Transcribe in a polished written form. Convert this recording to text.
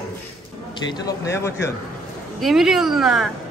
Katie neye bakıyorsun? Demir yoluna.